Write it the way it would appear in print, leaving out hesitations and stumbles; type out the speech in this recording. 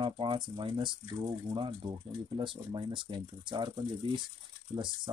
5 minus 2 गुणा 2, क्योंकि plus और माइनस कैंसिल, 4 5 20 plus.